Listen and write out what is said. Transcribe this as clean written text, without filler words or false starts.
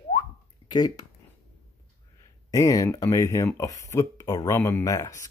Cape. And I made him a Flip-O-Rama mask.